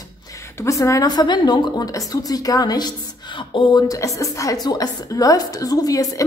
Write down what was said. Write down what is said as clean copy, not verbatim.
Du bist in einer Verbindung und es tut sich gar nichts. Und es ist halt so, es läuft so, wie es immer.